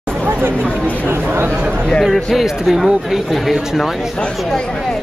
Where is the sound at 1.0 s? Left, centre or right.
Right.